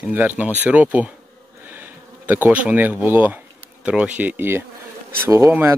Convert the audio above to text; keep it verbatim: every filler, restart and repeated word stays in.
Інвертного сиропу. Також у них було трохи і свого меду.